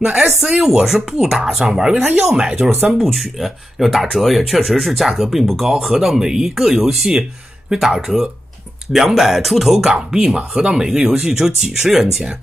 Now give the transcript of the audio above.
那 SA 我是不打算玩，因为它要买就是三部曲，要打折也确实是价格并不高，合到每一个游戏因为打折200出头港币嘛，合到每个游戏只有几十元钱。